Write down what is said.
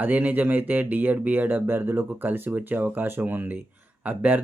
అదే నిజమైతే D.Ed, BEd అభ్యర్థులకు కలిసి వచ్చే అవకాశం ఉంది.